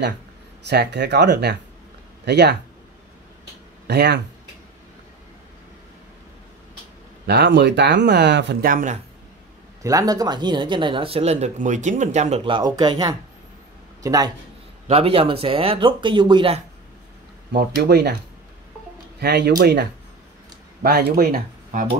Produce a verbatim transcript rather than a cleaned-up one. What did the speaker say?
Nè, sạc sẽ có được nè, thấy chưa? Thấy không? Đó, mười tám phần trăm nè. Thì lát nữa các bạn nhìn ở trên đây nó sẽ lên được mười chín phần trăm được là ok ha. Trên đây. Rồi bây giờ mình sẽ rút cái u bê ra. Một u bê nè, hai u bê nè, ba u bê nè và bốn.